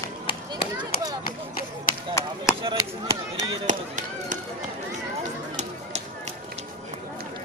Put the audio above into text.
काय आम्ही विचारायचं नाही, घरी गेल्यावर.